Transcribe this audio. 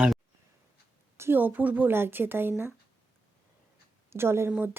কি অপূর্ব লাগছে, তাই না? জলের মধ্যে।